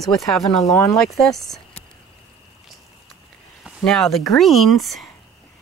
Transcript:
With having a lawn like this. Now the greens.